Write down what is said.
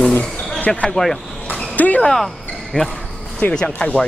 像开关一样。对了，你看这个像开关。